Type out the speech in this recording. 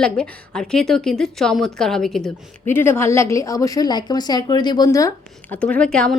লাগবে আর খেতেও কিন্তু চমৎকার হবে। কিন্তু ভিডিওটা ভালো লাগলে অবশ্যই like, comment, share করে দিও বন্ধুরা। আর তোমরা সবাই কেমন